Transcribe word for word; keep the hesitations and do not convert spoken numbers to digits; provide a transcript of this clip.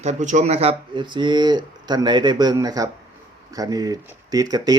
ท่านผู้ชมนะครับ FC ท่านใดได้เบิ่งนะครับ คันนี้ติดก็ติด